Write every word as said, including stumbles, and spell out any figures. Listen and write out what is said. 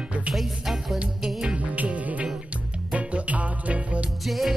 The face of an angel, but the heart of a devil.